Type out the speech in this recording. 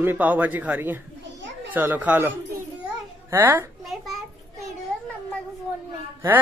Mummy पाव भाजी खा रही है, चलो खा लो। हैं? मेरे पास वीडियो है मम्मा के फोन में। हैं?